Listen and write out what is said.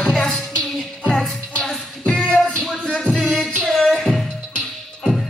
S-E-X-S-E-X with the DJ.